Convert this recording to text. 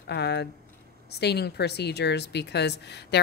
staining procedures because there